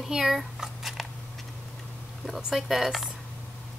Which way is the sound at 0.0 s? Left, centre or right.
Centre.